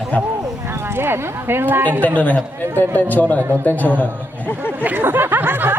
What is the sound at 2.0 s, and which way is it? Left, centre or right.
Speech, left.